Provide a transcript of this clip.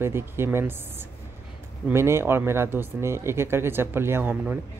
पे देखिए मैंने और मेरा दोस्त ने एक एक करके चप्पल लिया हम लोगों ने।